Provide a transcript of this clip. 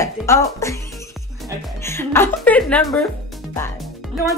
Oh. Okay. Outfit number 5.